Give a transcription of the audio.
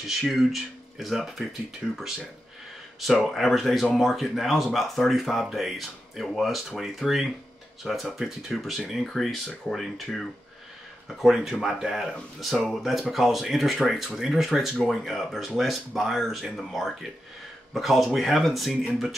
Is huge, is up 52%. So average days on market now is about 35 days. It was 23, so that's a 52% increase according to my data. So that's because with interest rates going up, there's less buyers in the market because we haven't seen